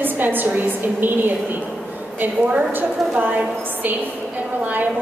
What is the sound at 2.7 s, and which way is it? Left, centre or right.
A woman's voice, right.